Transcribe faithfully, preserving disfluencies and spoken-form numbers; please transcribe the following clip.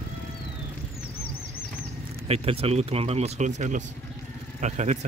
Ahí está el saludo que mandaron los jóvenes a los a.